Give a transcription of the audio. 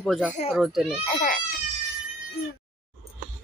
हो जा, रोते नहीं।